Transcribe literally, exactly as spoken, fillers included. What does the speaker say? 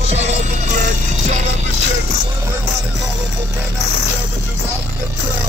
Shout out to Black, shout out to Shetty. Everybody call up a man, I be having just out in the trap.